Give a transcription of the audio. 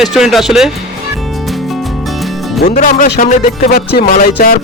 Restaurant আসলে। বন্ধুরা, আমরা সামনে দেখতে পাচ্ছি মালাই চার।